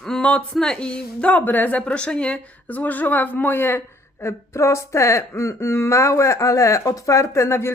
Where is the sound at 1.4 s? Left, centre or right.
Left.